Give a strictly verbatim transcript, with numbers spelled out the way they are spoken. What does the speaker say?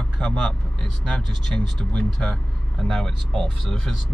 Come up, it's now just changed to winter and now it's off. So if it's